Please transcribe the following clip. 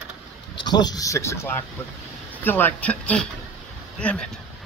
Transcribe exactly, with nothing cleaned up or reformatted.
It's close to six o'clock, but still like, damn it.